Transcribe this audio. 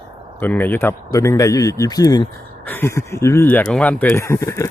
ตัวหนึ่งได้อยู่ครับ ตัวหนึ่งได้อยู่อีก EP หนึ่ง EP แยกของพันเตย